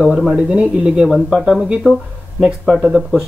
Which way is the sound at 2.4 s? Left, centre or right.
Centre.